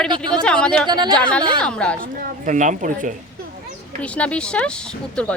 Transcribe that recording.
বিক্রি করছে, আমাদের জানালে আমরা আসবো। আপনার নাম পরিচয়? কৃষ্ণা বিশ্বাস, উত্তর।